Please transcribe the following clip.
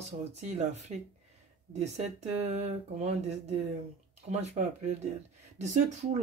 Sortir l'Afrique de cette, comment je peux appeler, de ce trou.